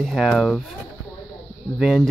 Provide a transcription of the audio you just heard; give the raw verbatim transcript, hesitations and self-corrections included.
Have Van.